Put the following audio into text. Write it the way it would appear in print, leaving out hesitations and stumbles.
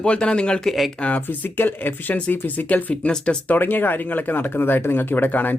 അതുപോലെ തന്നെ നിങ്ങൾക്ക് physical efficiency, physical fitness test തുടങ്ങിയ കാര്യങ്ങളൊക്കെ നടക്കുന്നതായിട്ട് നിങ്ങൾക്ക് ഇവിടെ കാണാൻ.